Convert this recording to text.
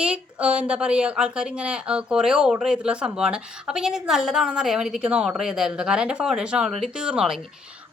എന്താ പറയുക, ആൾക്കാരിങ്ങനെ കുറേ ഓർഡർ ചെയ്തിട്ടുള്ള സംഭവമാണ്. അപ്പോൾ ഞാനിത് നല്ലതാണെന്ന് അറിയാൻ വേണ്ടിയിട്ടൊന്ന് ഓർഡർ ചെയ്തായിരുന്നു. കാരണം എന്റെ ഫൗണ്ടേഷൻ ഓൾറെഡി തീർന്നു തുടങ്ങി.